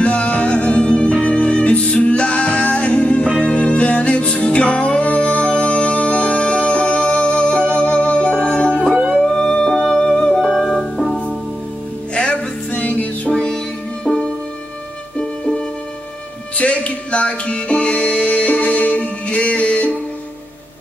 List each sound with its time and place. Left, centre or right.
0.0 s music: left; by 10.4 s centre
10.4 s music: centre
12.1 s music: left
12.7 s music: left
13.3 s music: left
15.1 s music: left